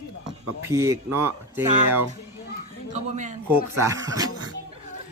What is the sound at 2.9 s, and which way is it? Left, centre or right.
Speech, right.